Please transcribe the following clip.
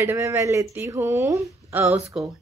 में मैं लेती हूँ उसको।